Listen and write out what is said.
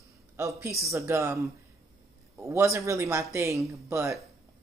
of pieces of gum wasn't really my thing, but